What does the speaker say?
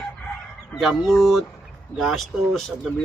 Gamot, gastos, at